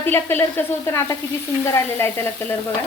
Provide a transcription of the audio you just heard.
तिला कलर कसं होतं ना, आता किती सुंदर आलेला आहे त्याला कलर बघा.